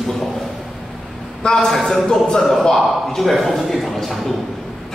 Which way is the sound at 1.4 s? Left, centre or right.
Centre.